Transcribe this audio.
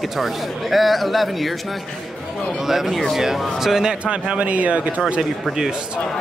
Guitars? 11 years now. 11 years. Yeah. So in that time, how many guitars have you produced?